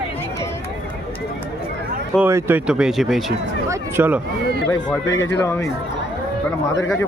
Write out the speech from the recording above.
ও এই তো, এই তো পেয়েছি পেয়েছি। চলো ভাই, ভয় পেয়ে গেছিলাম আমি, কারণ মাদের কাছে।